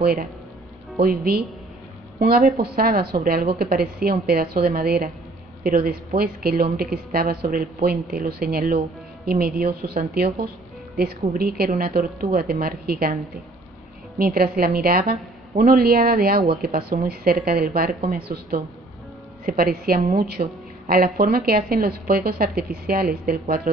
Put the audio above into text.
Fuera. Hoy vi un ave posada sobre algo que parecía un pedazo de madera, pero después que el hombre que estaba sobre el puente lo señaló y me dio sus anteojos, descubrí que era una tortuga de mar gigante. Mientras la miraba, una oleada de agua que pasó muy cerca del barco me asustó. Se parecía mucho a la forma que hacen los fuegos artificiales del 4.